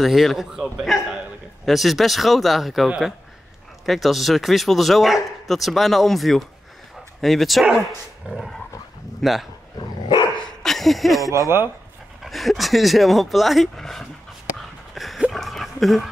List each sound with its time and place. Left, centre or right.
0.0 s a man's voice: centre
8.3 s dog: centre
9.2 s a man's voice: centre
9.8 s dog: left
10.4 s a sound: centre
11.3 s a man's voice: right
12.2 s a man's voice: centre
15.0 s a sound: centre